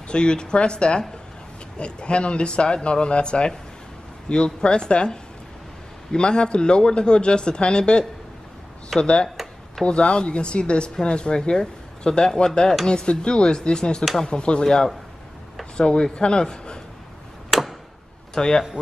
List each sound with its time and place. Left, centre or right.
0.1 s speech: left
4.6 s speech: left
9.0 s speech: left
14.6 s speech: centre
15.8 s speech: left
17.5 s tick-tock: centre
18.3 s a man's voice: left